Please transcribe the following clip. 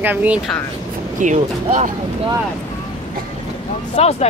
Retard. Fuck you. Oh my god. Sauce.